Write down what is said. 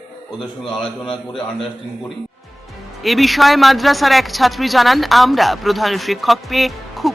ওদের সঙ্গে আলোচনা করে আন্ডারস্ট্যান্ডিং করি। এ বিষয়ে মাদ্রাসার এক ছাত্রী জানান, আমরা প্রধান শিক্ষক পেয়ে খুব